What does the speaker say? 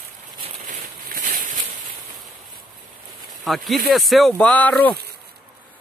Aqui desceu o barro.